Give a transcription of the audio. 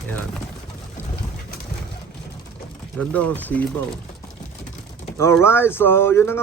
Yan. Ganda oh, sibaw. Alright, so yun na nga.